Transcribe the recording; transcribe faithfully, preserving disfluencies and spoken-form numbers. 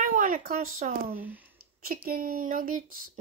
I want to call some chicken nuggets.